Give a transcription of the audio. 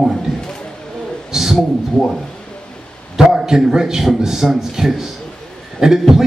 You. Smooth water, dark and rich from the sun's kiss. And it pleased.